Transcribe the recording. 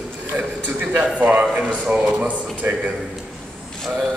To get that far in the solo, it must have taken.